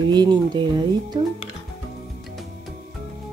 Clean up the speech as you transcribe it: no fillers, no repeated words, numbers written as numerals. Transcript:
Bien integradito.